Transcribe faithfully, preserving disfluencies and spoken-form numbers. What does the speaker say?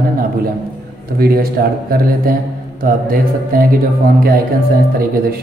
ना भूलें। तो वीडियो स्टार्ट कर लेते हैं। तो आप देख सकते हैं कि जो फ़ोन के आइकन्स हैं इस तरीके से।